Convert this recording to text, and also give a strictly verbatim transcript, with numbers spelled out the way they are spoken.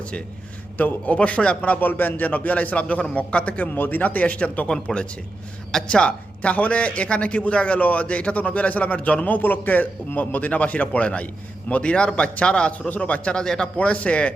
তো অবশ্যই আপনারা বলবেন যে নবী আলাইহিস সালাম যখন মক্কা থেকে মদিনাতে এসছেন তখন পড়েছে। আচ্ছা, তাহলে এখানে কি বোঝা গেল যে এটা তো নবী আলাইহিস সালামের জন্ম উপলক্ষে মদিনাবাসীরা পড়ে নাই, মদিনার বাচ্চারা, ছোটো ছোটো বাচ্চারা যে এটা পড়েছে।